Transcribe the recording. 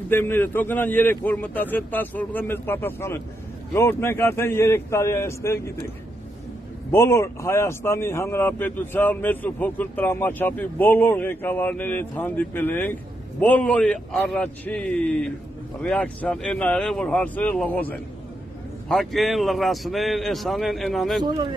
Դեմները, թող գնան 3 օր մտածեն, 10 օր մտածեն, մեզ պատասխանեն։ Ժողովուրդ, մենք արդեն 3 տարի է այստեղ, գիտեք։ Բոլոր Հայաստանի Հանրապետության մեծ ու փոքր տրամաչափի բոլոր ղեկավարների հետ հանդիպել ենք, բոլորի առաջի ռեակցիան այն ա եղել, որ հարցերը լղոզեն, փակեն, լրացնեն, էս անեն, էն անեն։